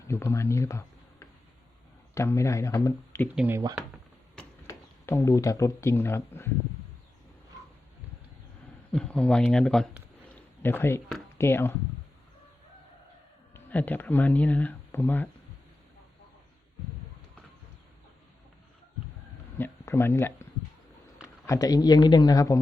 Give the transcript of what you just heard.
อยู่ประมาณนี้หรือเปล่า จำไม่ได้นะครับ มันติดยังไงวะ ต้องดูจากรถจริงนะครับ วางอย่างนั้นไปก่อน เดี๋ยวค่อยแก้เอา น่าจะประมาณนี้นะผมว่า เนี่ยประมาณนี้แหละ อาจจะเอียงๆนิดนึงนะครับผม